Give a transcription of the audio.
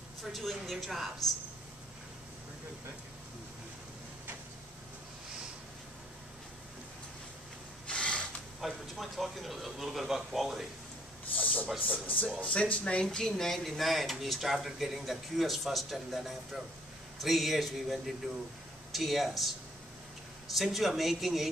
For doing their jobs. Very good, thank you. Mike, would you mind talking a little bit about quality? I'm sorry, Vice President of Quality. Since 1999, we started getting the QS first, and then after 3 years, we went into TS. Since you are making